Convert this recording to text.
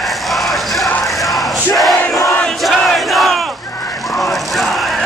Shame on China!